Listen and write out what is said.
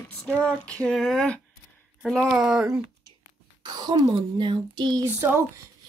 Stuck here. Hello. Come on now, Diesel.